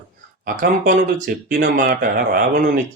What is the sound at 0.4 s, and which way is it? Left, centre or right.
Speech, right.